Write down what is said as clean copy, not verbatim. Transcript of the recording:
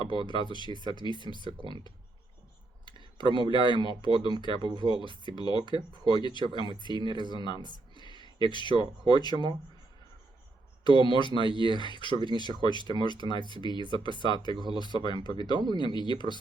Або одразу 68 секунд. Промовляємо подумки або вголос ці блоки, входячи в емоційний резонанс. Якщо хочемо, то можна її, якщо вірніше хочете, можете навіть собі її записати як голосовим повідомленням і її прослухати.